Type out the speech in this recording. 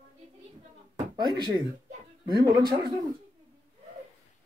Aynı şeydir. Mühim olan çalıştırmak.